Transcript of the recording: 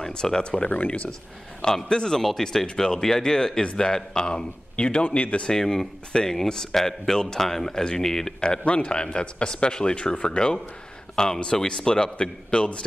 So that's what everyone uses. This is a multi-stage build. The idea is that you don't need the same things at build time as you need at runtime. That's especially true for Go. So we split up the build